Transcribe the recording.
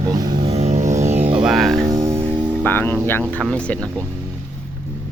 ผม เพราะว่า ปางยังทำไม่เสร็จนะผม